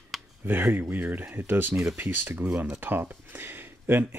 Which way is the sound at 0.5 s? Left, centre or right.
Right.